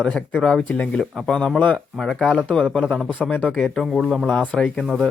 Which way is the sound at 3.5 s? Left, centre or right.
Centre.